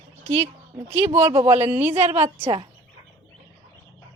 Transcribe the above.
কি কি বলবো বলেন, নিজের বাচ্চা।